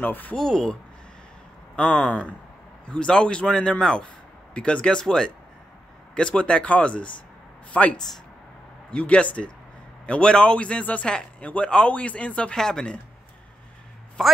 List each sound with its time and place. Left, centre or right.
0.0 s speech: left
0.4 s a man's voice: centre
1.8 s a man's voice: centre
14.2 s a man's voice: centre